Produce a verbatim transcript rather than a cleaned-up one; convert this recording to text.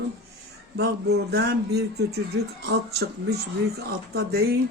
Bak buradan bir küçücük at çıkmış, büyük at da değil.